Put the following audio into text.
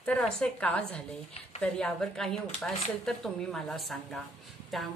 तर असे का झाले? तर यावर काही उपाय असेल तर तुम्ही मला सांगा. त्या.